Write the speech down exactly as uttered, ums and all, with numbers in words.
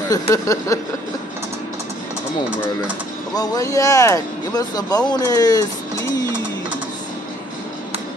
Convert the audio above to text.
Come on, Merlin. Come on, where you at? Give us a bonus, please.